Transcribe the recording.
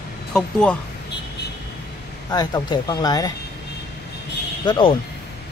Không tua. Đây, tổng thể khoang lái này rất ổn.